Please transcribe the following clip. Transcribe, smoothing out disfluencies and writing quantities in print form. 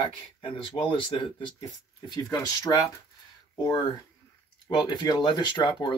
And as well as if you've got a strap, or, well, if you got a leather strap or a